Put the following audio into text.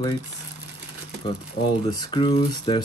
Plates. Got all the screws. There's